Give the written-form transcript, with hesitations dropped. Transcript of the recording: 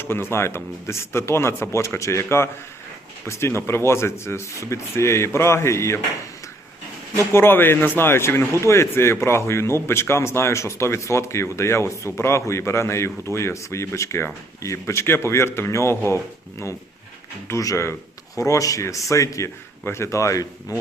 Не знаю, там 10 тонна ця бочка чи яка, постійно привозить собі цієї браги і. Ну, корови я не знаю, чи він годує цією брагою, ну бичкам знаю, що 100% дає ось цю брагу і бере нею годує свої бички. І бички, повірте, в нього, ну, дуже хороші, ситі виглядають. Ну,